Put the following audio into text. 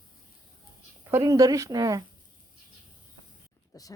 Foreign ধরিস না।